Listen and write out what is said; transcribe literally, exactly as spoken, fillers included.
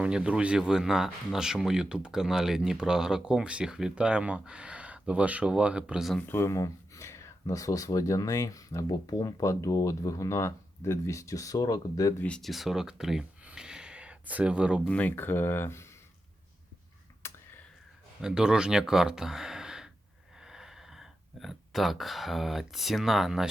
Шановні друзі, ви на нашому YouTube каналі Дніпроагроком. Всіх вітаємо. До вашої уваги презентуємо насос водяний або помпа до двигуна Д двісті сорок, Д двісті сорок три. Це виробник е, Дорожня карта. Так, ціна на